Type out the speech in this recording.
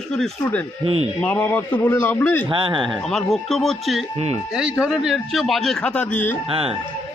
করে স্টুডেন্ট, মা বাবার তো বলে লাভ নেই। হ্যাঁ হ্যাঁ হ্যাঁ। আমার বক্তব্য হচ্ছে এই ধরনের এর চেয়েও বাজে খাতা দিয়ে। হ্যাঁ।